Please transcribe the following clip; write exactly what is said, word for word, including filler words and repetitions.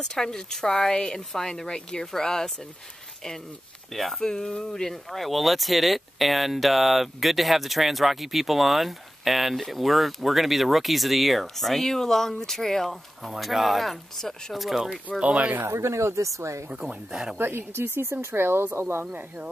It's time to try and find the right gear for us and and yeah. food and. All right, well, let's hit it. And uh, good to have the TransRockies people on. And we're we're going to be the rookies of the year, right? See you along the trail. Oh my God! Turn It around. So, show what Let's go. We're, we're going, oh my God! We're going to go this way. We're going that way. But you, do you see some trails along that hill?